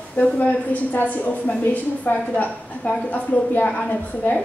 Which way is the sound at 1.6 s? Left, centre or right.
Left.